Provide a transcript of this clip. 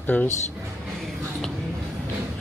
Tacos.